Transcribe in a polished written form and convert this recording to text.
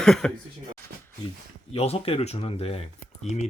있으신가요? 이 6개를 주는데 2mm.